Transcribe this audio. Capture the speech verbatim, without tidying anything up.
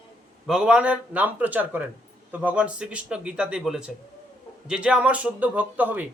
ভগবানের নাম প্রচার করেন। তো ভগবান শ্রীকৃষ্ণ গীতাতেই বলেছেন যে যে আমার শুদ্ধ ভক্ত হবে।